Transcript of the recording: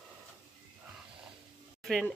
Friend.